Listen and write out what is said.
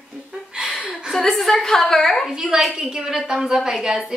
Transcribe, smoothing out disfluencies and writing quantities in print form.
So this is our cover. If you like it, give it a thumbs up, I guess.